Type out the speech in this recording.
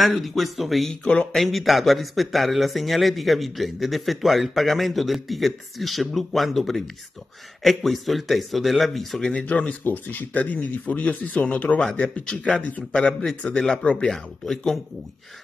Di questo veicolo è invitato a rispettare la segnaletica vigente ed effettuare il pagamento del ticket strisce blu quando previsto. È questo il testo dell'avviso che nei giorni scorsi i cittadini di Forio si sono trovati appiccicati sul parabrezza della propria auto e con cui,